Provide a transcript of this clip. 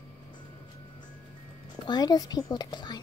Why does people decline?